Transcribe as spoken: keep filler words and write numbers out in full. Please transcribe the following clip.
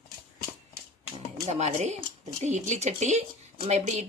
இந்த மாதிரி இட்லி சட்டி நம்ம எப்படி.